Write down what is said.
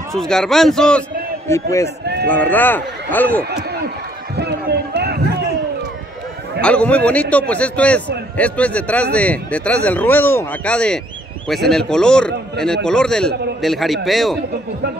Sus garbanzos y pues la verdad, algo muy bonito. Pues esto es detrás del ruedo, acá de, pues en el color del jaripeo.